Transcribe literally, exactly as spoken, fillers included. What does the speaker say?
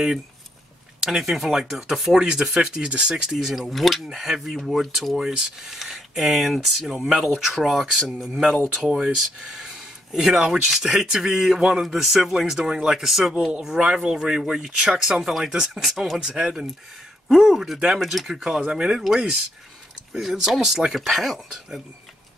Anything from like the, the forties to fifties to sixties, you know, wooden, heavy wood toys, and, you know, metal trucks and metal toys. You know, I would just hate to be one of the siblings during like a civil rivalry where you chuck something like this in someone's head and whoo, the damage it could cause. I mean, it weighs, it's almost like a pound. And